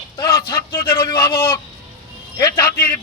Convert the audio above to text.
তারা ছাত্রদের অভিভাবক, এ জাতির।